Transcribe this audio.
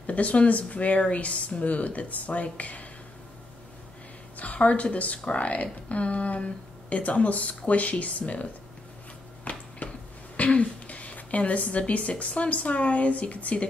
But this one is very smooth. It's like, it's hard to describe. It's almost squishy smooth. And this is a B6 slim size. You can see the